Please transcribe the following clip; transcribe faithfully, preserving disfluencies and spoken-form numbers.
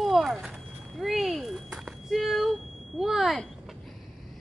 Four, three, two, one.